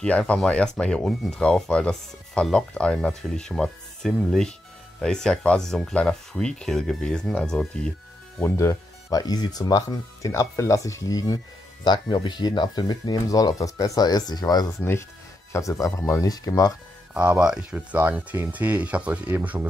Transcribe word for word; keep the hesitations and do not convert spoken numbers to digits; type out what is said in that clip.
Gehe einfach mal erstmal hier unten drauf, weil das verlockt einen natürlich schon mal ziemlich. Da ist ja quasi so ein kleiner Free-Kill gewesen. Also die Runde war easy zu machen. Den Apfel lasse ich liegen. Sagt mir, ob ich jeden Apfel mitnehmen soll, ob das besser ist. Ich weiß es nicht. Ich habe es jetzt einfach mal nicht gemacht. Aber ich würde sagen T N T, ich habe es euch eben schon